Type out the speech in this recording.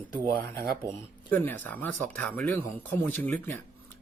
ตัวนะครับผมเพื่อนเนี่ยสามารถสอบถามในเรื่องของข้อมูลเชิงลึกเนี่ย